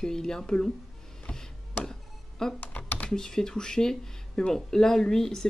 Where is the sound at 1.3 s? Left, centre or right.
Left.